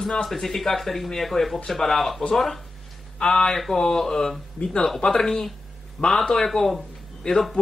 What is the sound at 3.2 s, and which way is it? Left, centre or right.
Speech, centre.